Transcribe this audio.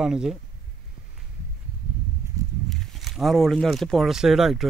ആണിത്. ആ റോഡിന്റെ അടുത്ത് പുഴ സൈഡായിട്ട്.